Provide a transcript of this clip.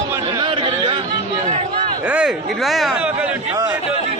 என்ன இருக்கிறீங்க? ஏய், இங்கிட்டு வாயா.